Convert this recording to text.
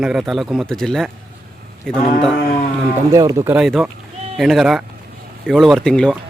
ನಗರ ತಾಲೂಕು ಮತ್ತು ಜಿಲ್ಲೆ. ಇದು ನಮ್ಮ ತಂದೆಯವ್ರದ್ದು ಕರ. ಇದು ಹೆಣ್ಗರ, 7.5 ತಿಂಗಳು.